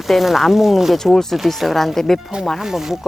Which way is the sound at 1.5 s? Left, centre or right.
Centre.